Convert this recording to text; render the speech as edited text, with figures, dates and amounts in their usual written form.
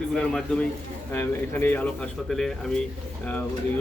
এগুলোর মাধ্যমেই এখানে এই আলোক হাসপাতালে আমি।